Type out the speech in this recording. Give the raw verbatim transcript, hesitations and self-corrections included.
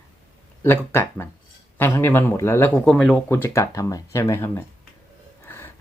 แล้วก็กัดมัน ทั้งทั้งที่มันหมดแล้ว แล้วกูก็ไม่รู้ว่ากูจะกัดทำไม ใช่ไหมครับแม่